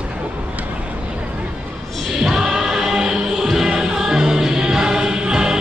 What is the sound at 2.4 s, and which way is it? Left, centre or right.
Music, centre.